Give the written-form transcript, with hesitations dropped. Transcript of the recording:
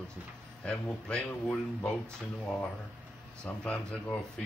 And we're playing with wooden boats in the water. Sometimes I go